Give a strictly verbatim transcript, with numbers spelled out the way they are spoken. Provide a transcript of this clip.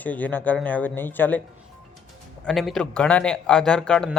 છે, જેના કારણે હવે નહીં ચાલે. અને મિત્રો, ઘણાને આધાર કાર્ડ.